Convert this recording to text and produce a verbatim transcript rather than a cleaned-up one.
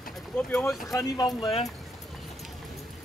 Kom op jongens, we gaan niet wandelen hè.